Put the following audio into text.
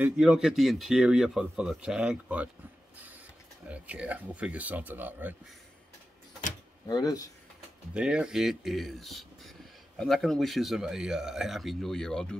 You don't get the interior for the tank, but I don't care. We'll figure something out, right? There it is. There it is. I'm not going to wish you a happy new year. I'll do